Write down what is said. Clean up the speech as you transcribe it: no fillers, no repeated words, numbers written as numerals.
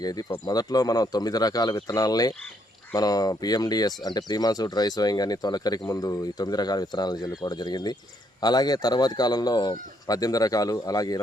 మొదట్లో మనం 9 రకాల విత్తనాలని మనం PMDS అంటే pre monsoon dry sowing అని తొలకరికి ముందు ఈ 9 రకాల విత్తనాలను చల్లుకోవడం జరిగింది. అలాగే తర్వాతి కాలంలో 18 రకాలు, అలాగే